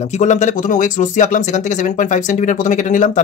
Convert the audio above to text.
কি করলাম তাহলে? প্রথমে OX রশ্মি আঁকলাম, সেখান থেকে 7.5 সেন্টিমিটার প্রথমে কেটে নিলাম।